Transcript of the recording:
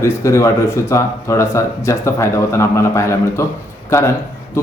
Risk reward रेशोचा थोडासा जास्त फायदा होताना आपल्याला पाहायला मिळतो, कारण.